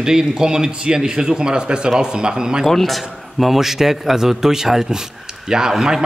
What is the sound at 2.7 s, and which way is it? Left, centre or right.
A man's voice, centre.